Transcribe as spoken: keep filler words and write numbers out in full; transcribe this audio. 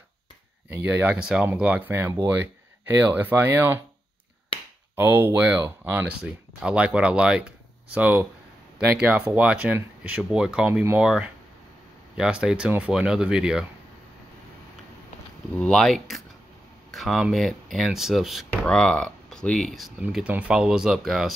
And yeah, y'all can say I'm a Glock fanboy. Hell, if I am, oh well, honestly. I like what I like. So thank y'all for watching. It's your boy, Call Me Mar. Y'all stay tuned for another video. Like, comment, and subscribe, please. Let me get them followers up, guys.